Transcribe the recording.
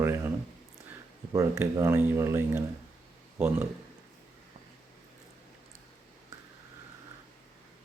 പുഴയാണ്. ഈ പുഴക്കേക്കാണ് ഈ വെള്ളം ഇങ്ങനെ പോകുന്നത്.